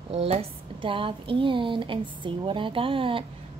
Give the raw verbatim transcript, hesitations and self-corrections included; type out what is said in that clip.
Let's dive in and see what I got.